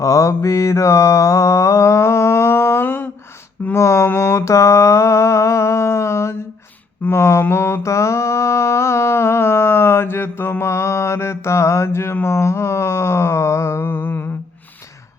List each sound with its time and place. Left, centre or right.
0.0 s mantra: left
3.8 s mantra: left
12.2 s a sound: left